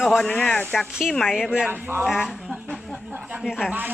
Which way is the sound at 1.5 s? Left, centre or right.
Centre.